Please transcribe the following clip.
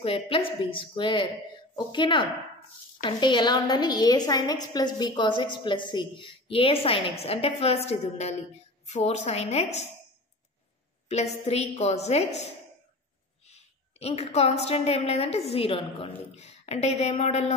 Square plus b square. ఓకేనా? అంటే ఎలా ఉండాలి? A sin x plus b cos x plus c. A sin x అంటే first ఇది ఉండాలి, 4 sin x plus 3 cos x, ఇంకా కాన్స్టెంట్ ఏం లేదంటే 0 అనుకోండి. అంటే ఇదే మోడల్లో.